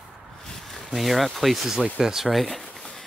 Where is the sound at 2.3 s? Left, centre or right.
Centre.